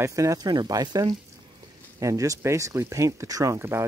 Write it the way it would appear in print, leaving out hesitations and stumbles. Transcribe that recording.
Bifenthrin or Bifen, and just basically paint the trunk about